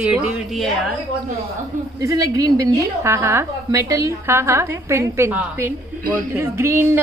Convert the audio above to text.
Creativity है यार। This is like green bindi. हाँ हाँ। मेटल। हाँ हाँ। Pin pin. Pin. This is green.